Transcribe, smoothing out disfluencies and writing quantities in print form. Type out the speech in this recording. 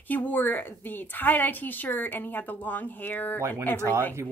He wore the tie-dye t-shirt and he had the long hair and everything.